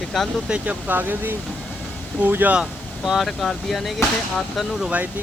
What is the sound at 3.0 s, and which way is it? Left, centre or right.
Speech, centre.